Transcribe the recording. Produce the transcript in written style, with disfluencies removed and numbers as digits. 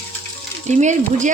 ডিমের ভুজিয়া।